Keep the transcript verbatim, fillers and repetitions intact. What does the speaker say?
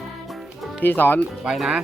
ที่ซ้อนไว้นะ